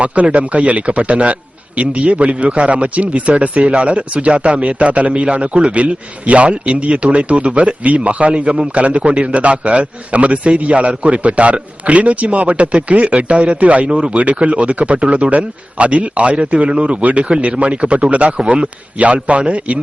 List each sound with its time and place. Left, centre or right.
0.0 s a man's voice: right